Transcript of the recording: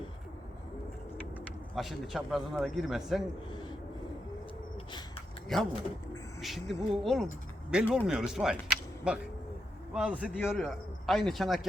Ha şimdi çaprazına da girmezsen ya bu şimdi bu oğlum belli olmuyor İsmail. Bak bazısı diyor ya aynı çanak.